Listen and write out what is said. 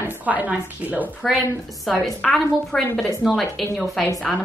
And it's quite a nice cute little print. So it's animal print, but it's not like in your face animal.